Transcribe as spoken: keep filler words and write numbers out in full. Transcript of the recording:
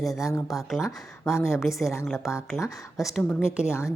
தாங்க பார்க்கலாம். வாங்க எப்படி செய்கிறாங்கள பார்க்கலாம். ஃபஸ்ட்டு முருங்கைக்கீரை ஆஞ்சி.